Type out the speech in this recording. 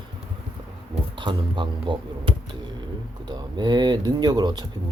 뭐 타는 방법 이런 것들. 그 다음에 능력을 어차피.